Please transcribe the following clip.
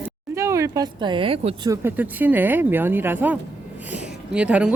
관자오일 파스타에 고추 페투치네 면이라서 이게 다른.